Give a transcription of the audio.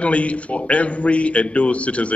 Certainly, for every Edo citizen.